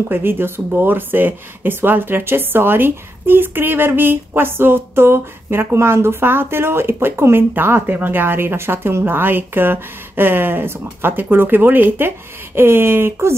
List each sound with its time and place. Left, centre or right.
0.1 s speech: right